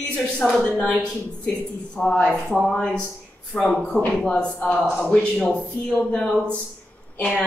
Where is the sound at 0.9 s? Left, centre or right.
Centre.